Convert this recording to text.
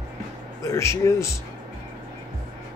There she is.